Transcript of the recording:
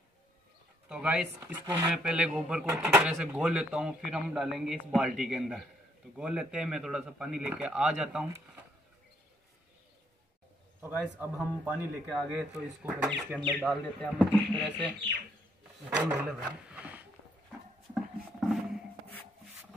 तो गाइस इसको मैं पहले गोबर को अच्छी तरह से घोल लेता हूँ, फिर हम डालेंगे इस बाल्टी के अंदर। तो घोल लेते हैं, मैं थोड़ा सा पानी लेके आ जाता हूँ। तो गाइस अब हम पानी लेके आ गए, तो इसको पहले इसके अंदर डाल देते हैं हम अच्छी तरह से। घोल ले।